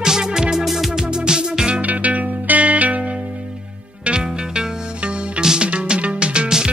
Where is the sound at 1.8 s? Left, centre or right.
Right.